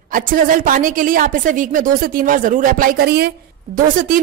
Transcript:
अच्छे रिजल्ट पाने के लिए आप इसे वीक में 2 से 3 बार जरूर अप्लाई करिए। 2 से 3।